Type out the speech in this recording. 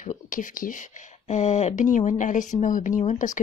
كيف كيف. بنيون، علاش سموه بنيون؟ Parce que.